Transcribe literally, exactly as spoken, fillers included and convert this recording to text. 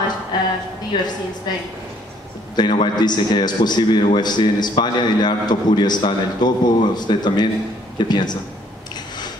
Uh, the U F C in Spain. Dana White dice que es posible U F C en España, Ilia Topuria está en el topo, usted también, ¿qué piensa?